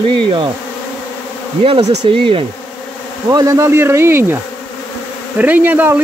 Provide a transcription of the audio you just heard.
Ali, ó. E elas a saírem. Olha, anda ali a rainha. A rainha anda ali.